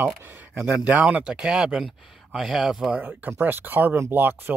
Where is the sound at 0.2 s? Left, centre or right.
Right.